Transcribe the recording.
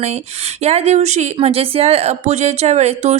नये. या दिवशी म्हणजेच या पूजेच्या वेळी.